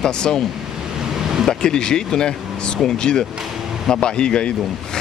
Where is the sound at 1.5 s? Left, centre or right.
Centre.